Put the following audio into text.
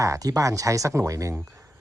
ที่บ้านใช้สักหน่วยหนึ่ง